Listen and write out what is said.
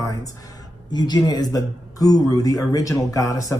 Eugenia is the guru, the original goddess of